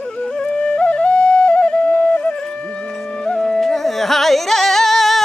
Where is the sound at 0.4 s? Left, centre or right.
Left.